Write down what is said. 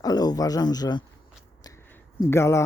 Ale uważam, że gala.